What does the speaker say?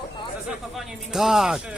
Za zachowanie minuty Tak. ciszy.